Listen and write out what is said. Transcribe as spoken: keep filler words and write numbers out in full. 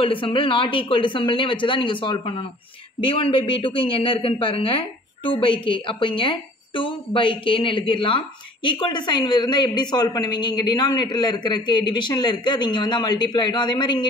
Symbol not equal to சிம்பிள்னே வச்சு தான் நீங்கள் சால்வ் பண்ணணும். B one by B டூக்கு இங்கே என்ன இருக்குன்னு பாருங்கள், two by K. அப்போ இங்கே டூ பை கேன்னு எழுதிடலாம். Equal to sign இருந்தால் எப்படி சால்வ் பண்ணுவீங்க? இங்கே டினாமினேட்டரில் இருக்கிற கே டிவிஷனில் இருக்குது, அது இங்கே வந்து மல்டிப்ளை ஆகிடும். அதே மாதிரி இங்கே.